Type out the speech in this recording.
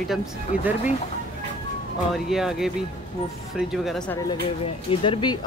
Items इधर भी, और ये आगे भी वो फ्रिज वगैरह सारे लगे हुए हैं इधर भी।